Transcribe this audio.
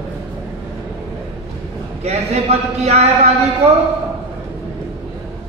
कैसे वध किया है बाली को?